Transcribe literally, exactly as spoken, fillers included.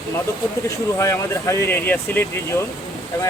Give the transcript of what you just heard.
মাধবপুর থেকে শুরু হয় আমাদের highway area Sylhet region এবং।